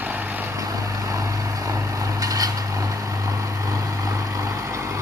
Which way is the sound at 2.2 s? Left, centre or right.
Right.